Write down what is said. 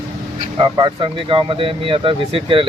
पाटसांगवी गावामध्ये मी आता व्हिजिट केलेलं.